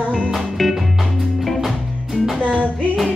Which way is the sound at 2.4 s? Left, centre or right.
Right.